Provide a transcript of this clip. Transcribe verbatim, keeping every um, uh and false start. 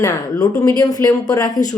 Law to medium flame ઉપર રાખીશું.